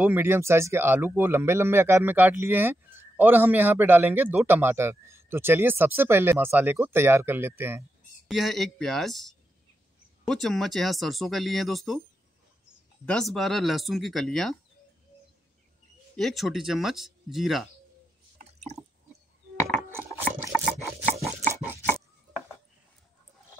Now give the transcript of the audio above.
2 medium size के आलू को लंबे लंबे आकार में काट लिए हैं और हम यहाँ पे डालेंगे 2 टमाटर। तो चलिए सबसे पहले मसाले को तैयार कर लेते हैं। यह एक प्याज, 2 चम्मच यहाँ सरसों का लिए हैं दोस्तों, 10-12 लहसुन की कलियाँ, 1 छोटी चम्मच जीरा।